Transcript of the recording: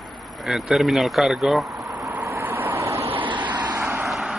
Terminal cargo.